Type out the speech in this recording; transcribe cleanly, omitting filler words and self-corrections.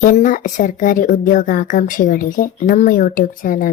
ಎಲ್ಲ ಸರ್ಕಾರಿ ಉದ್ಯೋಗ ಆಕಾಂಕ್ಷಿಗಳಿಗೆ ನಮ್ಮ ಯೂಟ್ಯೂಬ್ ಚಾನಲ್.